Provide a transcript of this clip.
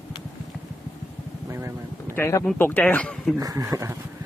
ไม่ ใจครับผมตกใจครับ